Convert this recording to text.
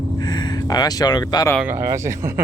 아가씨 오늘 따라온 아가씨.